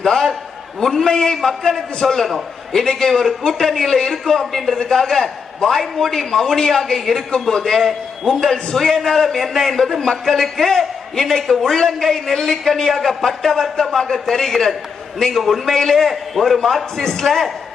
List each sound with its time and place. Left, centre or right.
0.0 s a sound: centre
0.8 s a man's voice: centre
7.3 s a man's voice: centre
7.8 s a man's voice: centre
8.3 s a man's voice: centre